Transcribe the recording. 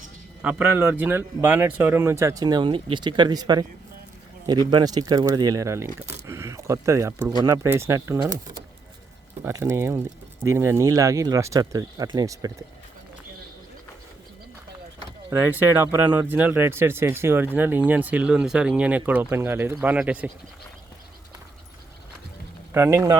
Apron original, bonnet showroom నుంచి వచ్చిందే ఉంది. ఈ స్టిక్కర్ తీసి పారే. ఈ రిబ్బన్ స్టిక్కర్ కూడా తీయలేరు వాళ్ళు ఇంకా. కొత్తది, అప్పుడు కొన్నప్పుడు వేసినట్టున్నారు, అట్లనే ఉంది. దీని మీద నీళ్ళు ఆగి రస్ట్ వస్తుంది అట్లనే ఇడిచి పెడితే. Right side apron original, right side chassis original, engine seal ఉంది సార్. ఇంజన్ ఎక్కడ ఓపెన్ కాలేదు. బానట్ వేసి రన్నింగ్.